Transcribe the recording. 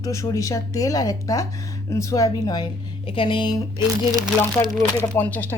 সরিষার তেল আর একটা সয়াবিন অয়েল। এখানে এই যে লঙ্কার গুঁড়োটা, এটা 50 টাকা।